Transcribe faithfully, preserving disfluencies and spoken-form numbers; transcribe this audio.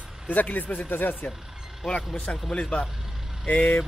Entonces aquí les presento a Sebastián. Hola, ¿cómo están? ¿Cómo les va? Eh,